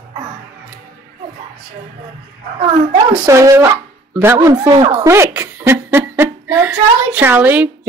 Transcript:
Oh, I got you. Oh, that was Sawyer, that one flew quick. No, Charlie. Charlie.